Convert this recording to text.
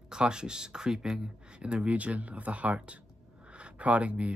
Cautious creeping in the region of the heart, prodding me